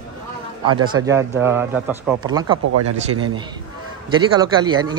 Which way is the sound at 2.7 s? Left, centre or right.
Right.